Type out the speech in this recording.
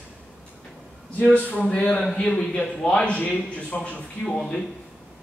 Zeros from there, and here we get yj, which is function of q only.